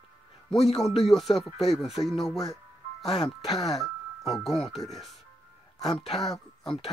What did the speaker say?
When you going to do yourself a favor and say, you know what? I am tired of going through this. I'm tired.